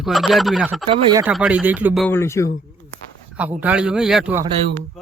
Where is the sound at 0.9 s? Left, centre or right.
Centre.